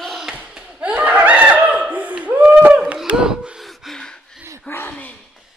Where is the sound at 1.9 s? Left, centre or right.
Right.